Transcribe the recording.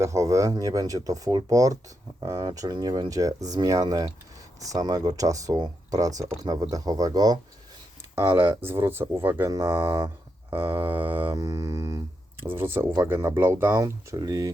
Wydechowy. Nie będzie to full port, czyli nie będzie zmiany samego czasu pracy okna wydechowego, ale zwrócę uwagę na blowdown, czyli